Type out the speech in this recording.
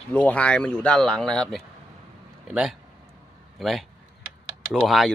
Low high มันอยู่ด้านหลังนะครับนี่ เห็นไหม เห็นไหม low high อยู่